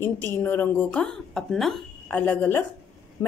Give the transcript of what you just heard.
इन तीनों रंगों का अपना अलग अलग।